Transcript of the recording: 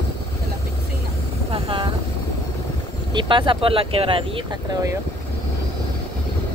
De la piscina. Ajá. Y pasa por la quebradita, creo yo.